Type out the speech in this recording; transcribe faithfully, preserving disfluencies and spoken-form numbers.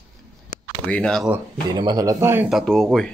Uwi na ako. Hindi naman halata yung tattoo ko eh.